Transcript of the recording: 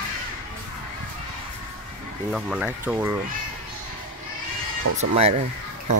ពីនោះមកនេះចូល60ម៉ែត្រ។